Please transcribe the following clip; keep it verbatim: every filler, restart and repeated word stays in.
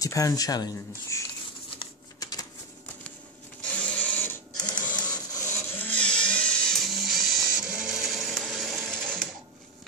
Pound challenge.